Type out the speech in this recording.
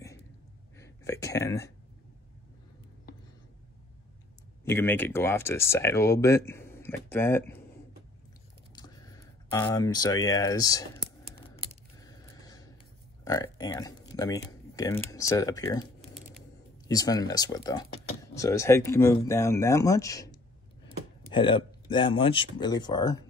If I can. You can make it go off to the side a little bit, like that. So yeah, all right, hang on. Let me get him set up here. He's fun to mess with though. So his head can move down that much, head up that much, really far.